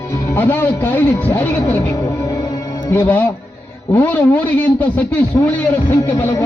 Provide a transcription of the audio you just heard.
ಅದಾವ ಕಾಯ್ದೆ ಜಾರಿಗೆ ತರಬೇಕು. ದೇವ, ಊರು ಊರಿಗೆ ಇಂಥ ಸತಿ ಸೂಳಿಯರ ಸಂಖ್ಯೆ ಬಲ.